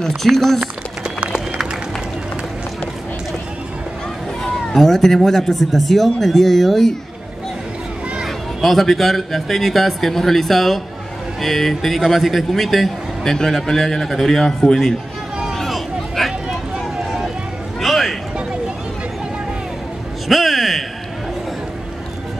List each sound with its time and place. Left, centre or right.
0.2 s a man's voice: centre
1.0 s run: centre
4.4 s a man's voice: centre
8.5 s a man's voice: centre
15.5 s a sound: centre
20.2 s a sound: centre